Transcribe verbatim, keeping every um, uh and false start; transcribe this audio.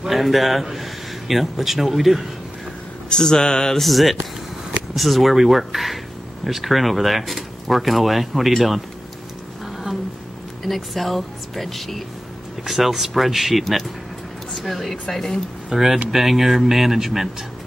And, uh, you know, let you know what we do. This is, uh, this is it. This is where we work. There's Corinne over there, working away. What are you doing? Um, an Excel spreadsheet. Excel spreadsheet net. It's really exciting. Threadbanger management.